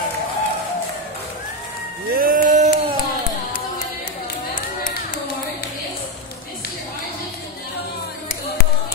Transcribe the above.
Yeah! The winner for the Best Director Award is Mr. Arjun.